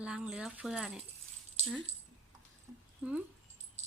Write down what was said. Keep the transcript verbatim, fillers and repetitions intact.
ลังเหลือเฟือเนี่ย ฮะ หืม